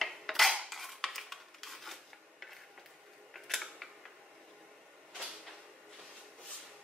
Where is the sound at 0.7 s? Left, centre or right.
Centre.